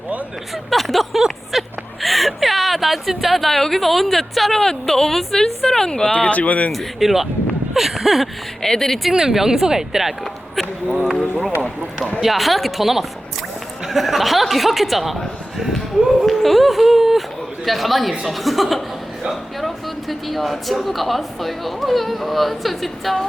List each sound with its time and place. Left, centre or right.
0.5 s speech: centre
1.5 s a sound: centre
4.6 s speech: centre
6.2 s speech: left
6.7 s speech: centre
8.6 s speech: centre
9.1 s a woman's voice: centre
12.2 s speech: centre
16.0 s a sound: centre
17.7 s speech: centre